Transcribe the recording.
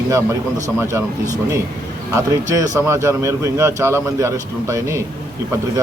ఇంకా మరికొంత సమాచారం తీసుకొని అతను ఇచ్చే సమాచారం మేరకు ఇంకా చాలామంది అరెస్టులు ఉంటాయని ఈ పత్రికా.